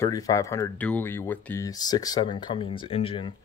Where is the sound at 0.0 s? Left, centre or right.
Centre.